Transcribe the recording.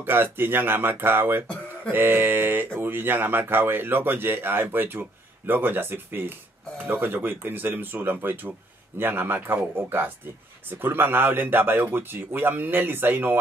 August inyanga yamaqhawe, inyanga yamaqhawe. Lokho nje, hayi mfowethu, lokho nje asikufihli, lokho nje kuyiqiniso elimsulwa mfowethu. Inyanga yamaqhawe uAugust, sikhuluma ngayo le ndaba yokuthi uyamnelisa yini.